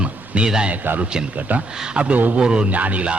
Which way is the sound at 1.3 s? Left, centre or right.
Right.